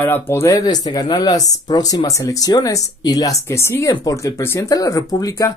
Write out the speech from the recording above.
poder ganar las próximas elecciones y las que siguen, porque el presidente de la República